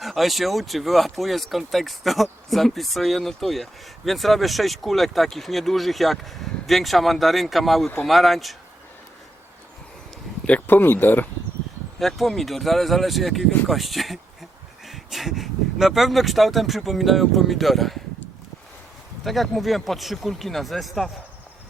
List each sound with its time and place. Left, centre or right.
0.0 s speech: centre
10.4 s speech: left
11.9 s speech: centre
19.2 s speech: centre